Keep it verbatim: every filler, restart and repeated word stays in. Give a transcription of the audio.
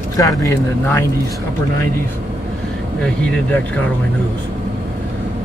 It's gotta be in the nineties, upper nineties. Yeah, heat index, God only knows.